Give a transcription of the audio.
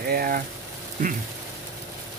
Sẽ.